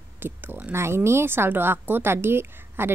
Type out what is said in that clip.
gitu. Nah, ini saldo aku tadi ada.